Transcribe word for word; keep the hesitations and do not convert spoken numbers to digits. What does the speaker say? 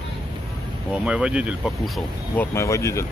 О, мой водитель покушал. Вот мой водитель.